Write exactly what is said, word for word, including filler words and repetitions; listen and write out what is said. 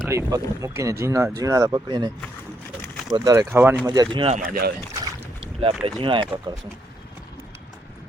પકડી મૂકીને ઝીણા ઝીણા પકડીને વધારે ખાવાની મજા ઝીણામાં જ આવે, એટલે આપણે ઝીણા પકડશું.